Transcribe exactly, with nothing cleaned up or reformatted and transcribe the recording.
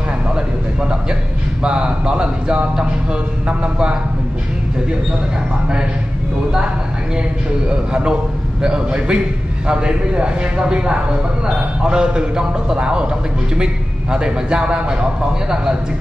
Hàng đó là điều cái quan trọng nhất, và đó là lý do trong hơn năm năm qua mình cũng giới thiệu cho tất cả bạn bè, đối tác, anh em từ ở Hà Nội rồi ở ngoài Vinh, à, đến bây giờ anh em ra Vinh làm rồi vẫn là order từ trong đất Tào Tháo ở trong thành phố Hồ Chí Minh, à, để mà giao ra ngoài đó, có nghĩa rằng là dịch.